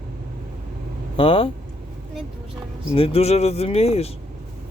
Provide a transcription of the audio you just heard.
А? Не дуже розумію. Не дуже розумієш?